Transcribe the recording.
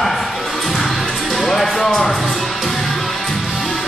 Relax arms.